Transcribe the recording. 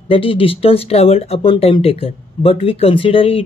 That is distance travelled upon time taken, but we consider it.